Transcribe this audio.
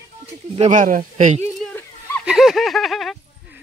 ଦେ ବାହାର, ହେଇ।